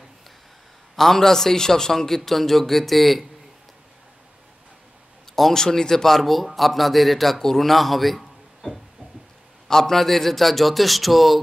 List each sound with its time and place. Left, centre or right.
0.9 s a man's voice: centre
5.3 s a man's voice: centre